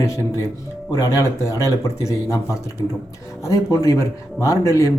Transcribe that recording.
என்று ஒரு அடையாளப்படுத்தியதை நாம் பார்த்திருக்கின்றோம். அதே போன்று இவர் மாரண்டஹள்ளி.